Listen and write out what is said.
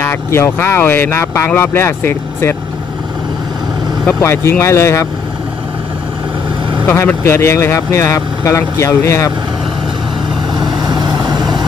จากเกี่ยวข้าวนาปังรอบแรกเสร็จ ก็ปล่อยทิ้งไว้เลยครับ ก็ให้มันเกิดเองเลยครับนี่นะครับกำลังเกี่ยวอยู่นี่ครับ